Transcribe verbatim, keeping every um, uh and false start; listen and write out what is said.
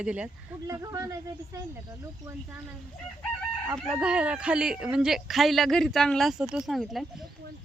दिल्यात. कुठला गहू आणायचा ते सांगितलं का? लोकवनचा आणायला. आपला घायला खाली म्हणजे खायला घरी चांगला असतो तो सांगितलाय. लोकवन.